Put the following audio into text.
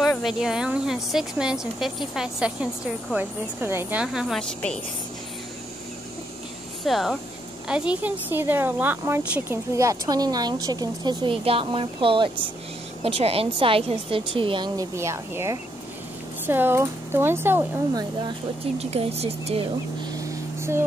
Short video, I only have 6 minutes and 55 seconds to record this because I don't have much space. So, as you can see, there are a lot more chickens. We got 29 chickens because we got more pullets, which are inside because they're too young to be out here. So, the ones that we, oh my gosh, what did you guys just do? So, the